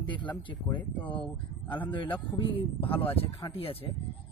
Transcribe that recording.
দেখলাম চেক করে, তো আলহামদুলিল্লাহ খুবই ভালো আছে, খাঁটি আছে।